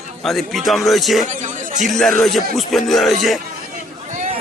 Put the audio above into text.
আমাদের প্রীতম রয়েছে, চিল্লার রয়েছে, পুষ্পেন্দুরা রয়েছে।